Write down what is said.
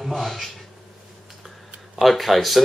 Much. Okay, so